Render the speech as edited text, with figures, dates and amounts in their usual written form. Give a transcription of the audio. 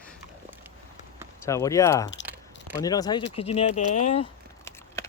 자, 월이야, 언니랑 사이좋게 지내야 돼.